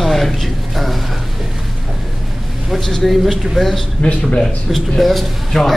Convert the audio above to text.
What's his name, Mr. Best? Mr. Betts. Mr. Yes. Best? John.